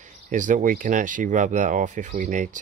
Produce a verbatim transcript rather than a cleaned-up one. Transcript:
is that we can actually rub that off if we need to.